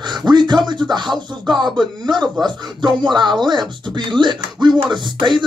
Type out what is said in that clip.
We come into the house of God, but none of us don't want our lamps to be lit. We want to stay the